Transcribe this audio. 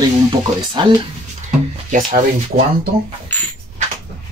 Un poco de sal, ya saben cuánto.